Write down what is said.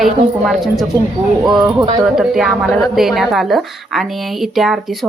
कुंकुमार्चनचं कुंकू होतं तर ते आम्हाला देण्यात आलं आणि इथे आरती.